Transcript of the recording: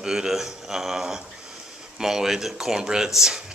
Buddha, marmalade cornbreads.